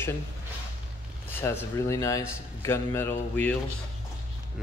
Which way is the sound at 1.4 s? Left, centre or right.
Centre.